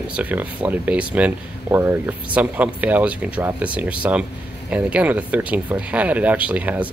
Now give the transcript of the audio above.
So if you have a flooded basement or your sump pump fails, you can drop this in your sump. And again, with a 13-foot head, it actually has